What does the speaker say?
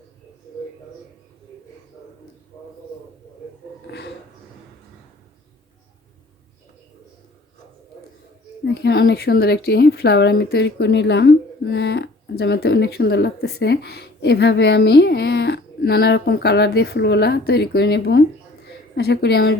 দেখেন অনেক সুন্দর একটি ফ্লাওয়ার আমি তৈরি করে নিলাম, জামাতে অনেক সুন্দর লাগতেছে। এভাবে আমি নানা রকম কালার দিয়ে ফুলগুলা তৈরি করে নেব। আশা করি আমার।